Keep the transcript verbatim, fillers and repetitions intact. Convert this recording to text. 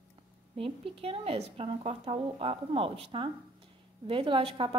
Bem pequeno mesmo, pra não cortar o, a, o molde, tá? Veio do lado de cá.